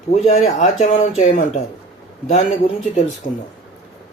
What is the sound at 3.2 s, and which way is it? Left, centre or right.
Speech, left.